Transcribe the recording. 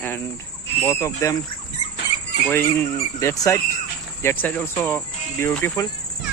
And both of them going that side. That side also beautiful.